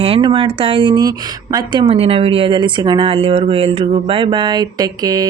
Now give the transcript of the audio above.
End ಮಾಡ್ತಾ ಇದ್ದೀನಿ. ಮತ್ತೆ ಮುಂದಿನ ವಿಡಿಯೋದಲ್ಲಿ ಸಿಗೋಣ. ಅಲ್ಲಿವರೆಗೂ ಎಲ್ರಿಗೂ ಬಾಯ್ ಬಾಯ್, ಟೇಕ್ ಕೇರ್.